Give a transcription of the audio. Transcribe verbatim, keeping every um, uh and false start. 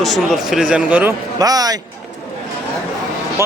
সুন্দর ফ্রিজিয়ান গরু ভাই।